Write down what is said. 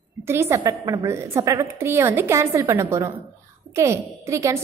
3 subtract பண்ண போகிறோம். Subtract 3யை வந்து கேன்சல் பண்ண போகிறோம். Okay, 3 cancel.